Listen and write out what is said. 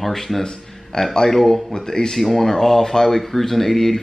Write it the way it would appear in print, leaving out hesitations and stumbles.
Harshness at idle with the AC on or off, highway cruising 80,